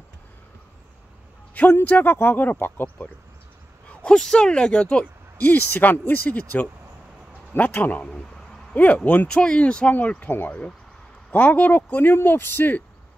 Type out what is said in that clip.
현재가 과거를 바꿔버려요. 후설에게도 이 시간 의식이 나타나는 거예요. 왜? 원초 인상을 통하여 과거로 끊임없이.